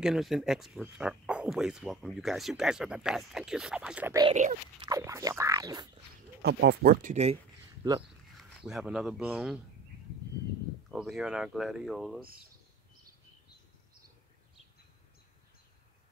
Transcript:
Beginners and experts are always welcome, you guys. You guys are the best. Thank you so much for being here. I love you guys. I'm off work today. Look, we have another bloom over here on our gladiolus.